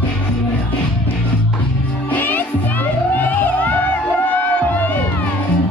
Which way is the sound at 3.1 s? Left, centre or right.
Left.